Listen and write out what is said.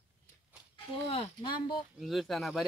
Poa, mambo? Mzuri sana, habari.